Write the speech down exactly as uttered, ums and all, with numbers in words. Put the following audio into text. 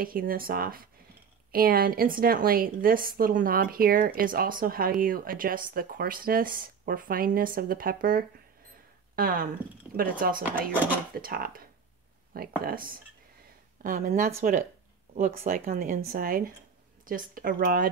Taking this off. And incidentally, this little knob here is also how you adjust the coarseness or fineness of the pepper. Um, but it's also how you remove the top, like this. Um, and that's what it looks like on the inside. Just a rod.